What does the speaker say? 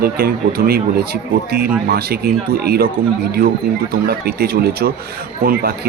আমি প্রথমেই বলেছি, প্রতি মাসে কিন্তু এই রকম ভিডিও কিন্তু তোমরা পেতে চলেছো, কোন পাখি।